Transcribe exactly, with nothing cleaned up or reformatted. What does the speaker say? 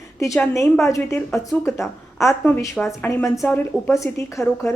तिच्या नेमबाजीतील अचूकता, आत्मविश्वास आणि मंचावरील उपस्थिती खरोखर.